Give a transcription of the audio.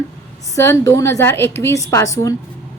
सन 2021 पासून.